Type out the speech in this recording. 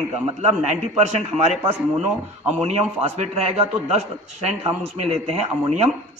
का, मतलब 90% हमारे पास mono ammonium phosphate रहेगा तो 10% हम उसमें लेते हैं अमोनियम।